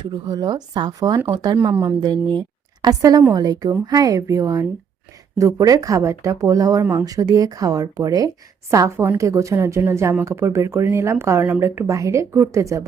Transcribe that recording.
শুরু হলো সাফওয়ান ও তার মাম্মামদের নিয়ে। আসসালামু আলাইকুম, হাই এভরিওয়ান। দুপুরের খাবারটা পোলাও আর মাংস দিয়ে খাওয়ার পরে সাফওয়ানকে গোছানোর জন্য জামা কাপড় বের করে নিলাম, কারণ আমরা একটু বাইরে ঘুরতে যাব।